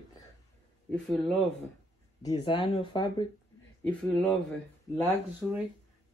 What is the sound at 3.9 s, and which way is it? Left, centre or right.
Speech, centre.